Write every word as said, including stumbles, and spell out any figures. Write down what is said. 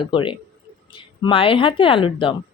করে। মায়ের হাতের আলুর দম।